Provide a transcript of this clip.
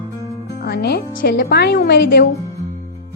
અને છેલ્લે પાણી ઉમેરી દેવું.